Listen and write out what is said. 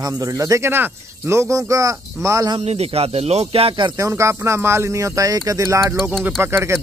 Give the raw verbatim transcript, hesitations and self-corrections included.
अल्हम्दुलिल्लाह। देखिए ना, लोगों का माल हम नहीं दिखाते। लोग क्या करते हैं, उनका अपना माल ही नहीं होता, एक आधी लाट लोगों के पकड़ के।